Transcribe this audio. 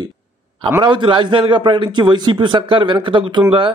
అమరావతి రాజధానిగా ప్రకటించి వైసీపీ సర్కారు వెనక్కి తగ్గుతుందా?